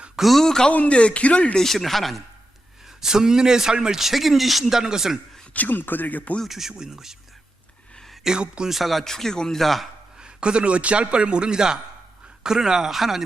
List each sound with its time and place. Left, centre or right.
0.2 s speech: centre
0.7 s speech: left
1.5 s a man's voice: centre
3.0 s a man's voice: centre
5.5 s speech: left
6.4 s a man's voice: centre
7.9 s a sound: centre
8.2 s a man's voice: centre
8.7 s a man's voice: centre
10.2 s a man's voice: centre